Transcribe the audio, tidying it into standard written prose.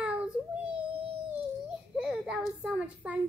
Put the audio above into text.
Whee! That was so much fun.